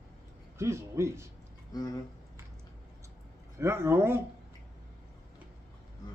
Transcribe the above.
Jeez Louise. Mm-hmm. Is that normal?